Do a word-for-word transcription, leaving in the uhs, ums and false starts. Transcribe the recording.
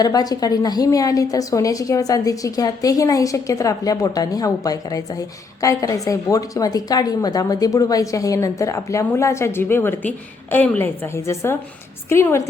दर्भाची काडी नाही मिळाली तर सोन्याची किंवा चांदीची घ्या, तेही नाही शक्य तर आपल्या बोटाने हा उपाय करायचा आहे. काय करायचं आहे, बोट किंवा ती काडी मधामध्ये बुडवायची आहे. नंतर आपल्या मुलाच्या जिभेवरती ऐम लिहायचं आहे, जसं स्क्रीनवरती.